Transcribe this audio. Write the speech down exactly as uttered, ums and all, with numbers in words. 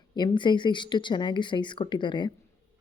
M size ಇಷ್ಟು ಚೆನ್ನಾಗಿ size ಕೊಟ್ಟಿದ್ದಾರೆ.